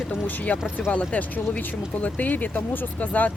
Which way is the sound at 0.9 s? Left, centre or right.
Left.